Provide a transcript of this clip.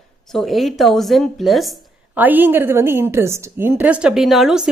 So 8,000 plus ஐங்கிறது வந்து interest. Interest அப்படின்னாலும்.